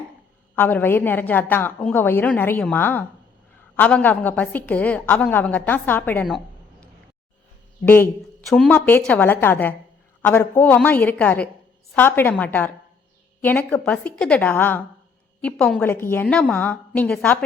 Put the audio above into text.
அவர் வயிறு நிறைஞ்சாதான் உங்க வயிறும் நிறையுமா? அவங்க அவங்க பசிக்கு அவங்க அவங்க தான் சாப்பிடணும். டேய், சும்மா பேச்ச வளர்த்தாத. அவர் கோவமா இருக்காரு, சாப்பிட மாட்டார். எனக்கு பசிக்குதுடா. இப்போ உங்களுக்கு என்னம்மா, நீங்க சாப்பிட.